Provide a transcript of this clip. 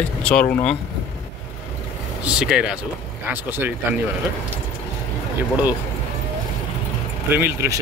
चराउन सिकाइरहेको छु घाँस कसरी तान्ने भनेर। यो बडो प्रेमिल दृश्य।